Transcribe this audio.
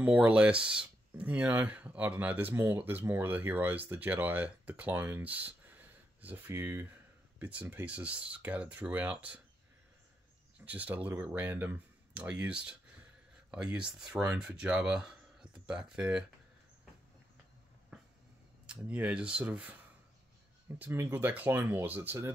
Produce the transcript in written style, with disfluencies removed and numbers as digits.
More or less, you know, I don't know. There's more of the heroes, the Jedi, the clones. There's a few bits and pieces scattered throughout. Just a little bit random. I used the throne for Jabba at the back there. And yeah, just sort of intermingled that Clone Wars. It's